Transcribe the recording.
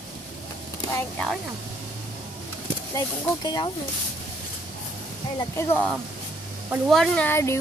Bạn đó nè. Đây cũng có cái gấu nữa. Đây là cái gôm. Mình quên điều.